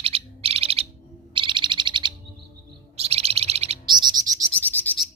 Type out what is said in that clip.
(no speech)